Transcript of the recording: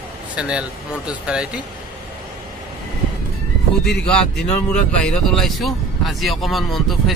Channel Montu's Variety. সুদীৰ্ঘ 8 দিনৰ মূৰত বাহিৰত ওলাইছোঁ। আজি অকণমান মনটো ফ্ৰেছ।